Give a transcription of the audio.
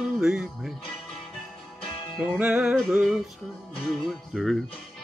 Leave me. Don't ever say you were through.